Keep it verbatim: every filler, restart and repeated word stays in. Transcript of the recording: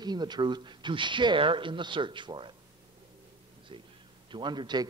The truth to share in the search for it. You see, to undertake.